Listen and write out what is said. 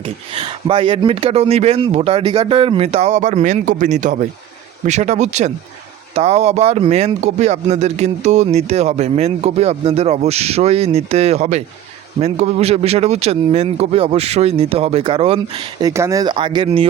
ভাই, অ্যাডমিট কার্ডও নেবেন, ভোটার আইডি কার্ডের তাও আবার মেন কপি নিতে হবে। বিষয়টা বুঝছেন? তাও আবার মেন কপি আপনাদের কিন্তু নিতে হবে। মেন কপি আপনাদের অবশ্যই নিতে হবে। মেন কপি বিষয়টা বুঝছেন? মেন কপি অবশ্যই নিতে হবে, কারণ এখানে আগের নিয়ম।